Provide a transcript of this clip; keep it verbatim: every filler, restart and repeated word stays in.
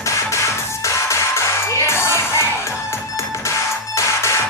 (no speech)